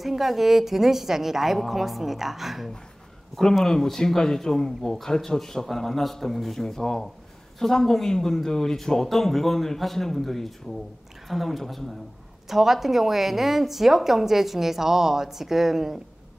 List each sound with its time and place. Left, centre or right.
0.0 s a woman's voice: centre
3.6 s a woman's voice: centre